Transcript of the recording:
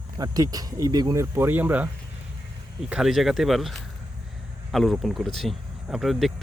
আর ঠিক এই বেগুনের পরেই আমরা এই খালি জায়গাতে এবার আলু রোপণ করেছি। আপনারা দেখতে।